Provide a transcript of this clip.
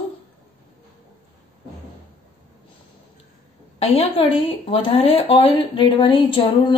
અહીંયા આગળ વધારે ઓઇલ રેડવાની જરૂર.